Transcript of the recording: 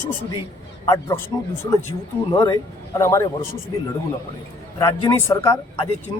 સુધી આ ડ્રગ્સનું દૂષણ જીવતું ન રહે અને અમારે વર્ષો સુધી લડવું ન પડે. રાજ્યની સરકાર આજે ચિંતા.